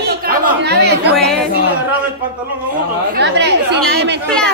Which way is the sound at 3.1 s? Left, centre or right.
Right.